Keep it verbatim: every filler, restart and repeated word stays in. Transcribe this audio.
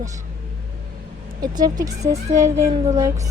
Etraftaki seslerden dolayı.